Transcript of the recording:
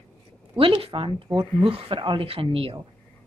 Olifant word moeg vir al die geneul.